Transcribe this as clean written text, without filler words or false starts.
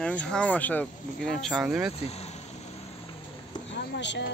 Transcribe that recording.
Ҳамаша бигирем, чанди мети? Ҳамаша.